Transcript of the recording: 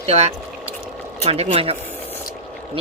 แต่ว่า มันเล็กน้อยครับ